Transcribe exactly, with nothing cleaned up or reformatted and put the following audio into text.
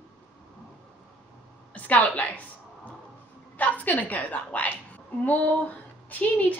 A scallop lace. That's gonna go that way. More teeny